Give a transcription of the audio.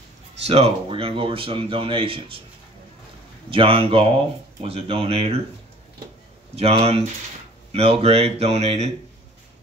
So we're going to go over some donations. John Gall was a donator. John Melgrave donated.